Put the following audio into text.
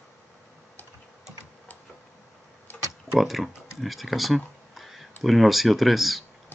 4 en este caso. Podrían haber sido 3.